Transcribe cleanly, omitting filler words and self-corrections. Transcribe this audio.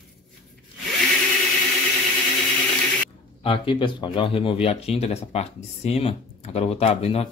Aqui, pessoal, já removi a tinta dessa parte de cima. Agora eu vou estar abrindo.